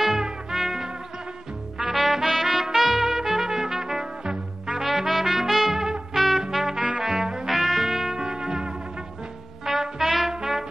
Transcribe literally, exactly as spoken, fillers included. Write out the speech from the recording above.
(no speech)